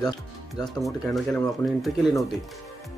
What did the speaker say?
जास्त मोठी कॅन्डल केल्यामुळे आपण एंट्री केली नव्हती.